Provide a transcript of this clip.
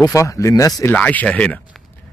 معروفة للناس اللي عايشه هنا.